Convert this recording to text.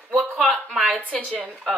What caught my attention